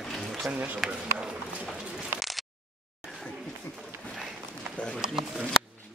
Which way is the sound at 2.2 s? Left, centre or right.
Centre.